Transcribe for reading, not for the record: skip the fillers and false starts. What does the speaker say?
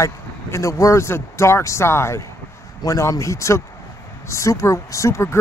Like in the words of Darkseid, when he took Supergirl.